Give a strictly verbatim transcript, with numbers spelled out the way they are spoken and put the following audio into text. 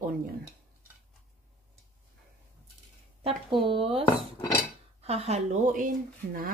Onion. Tapos, hahaluin na.